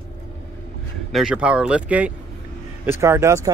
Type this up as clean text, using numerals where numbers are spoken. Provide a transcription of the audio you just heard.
There's your power lift gate. This car does come